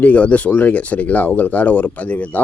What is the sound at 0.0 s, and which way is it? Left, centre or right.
Speech, left.